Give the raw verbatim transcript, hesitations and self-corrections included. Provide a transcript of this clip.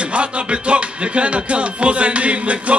Harter Beton, Denn keiner kann vor seinem Leben entkommen.